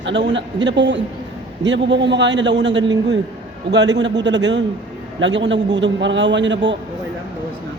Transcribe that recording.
Alauna, hindi na po ako kumakain alauna hanggang linggo eh. Ugali ko na po talaga yun. Lagi ako nagugutom, parang awa niyo na po. Okay lang, bawas na.